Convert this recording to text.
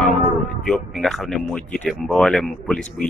Mamour Diop mi nga xam ne moo jiite mboolem police bu.